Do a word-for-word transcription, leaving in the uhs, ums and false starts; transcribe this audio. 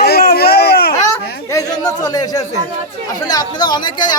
হ্যাঁ, এই জন্য চলে এসেছে। আসলে আপনারা অনেকেই।